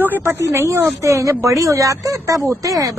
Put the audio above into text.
के पति नहीं होते हैं, जब बड़ी हो जाते हैं तब होते हैं।